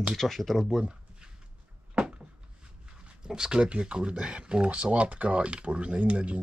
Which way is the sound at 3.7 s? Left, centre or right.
Right.